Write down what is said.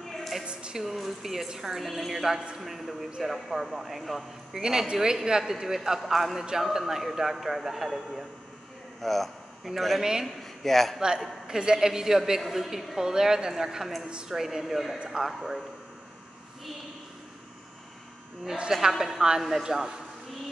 It's too loopy a turn, and then your dog's coming into the weaves at a horrible angle. If you're gonna do it, you have to do it up on the jump and let your dog drive ahead of you. Oh. You know what I mean? Yeah. Because if you do a big loopy pull there, then they're coming straight into them. It's awkward. It needs to happen on the jump.